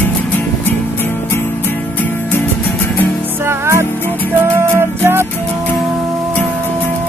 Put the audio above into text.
Saat ku terjatuh.